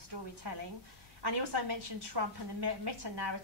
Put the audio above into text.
Storytelling. And he also mentioned Trump and the meta-narrative.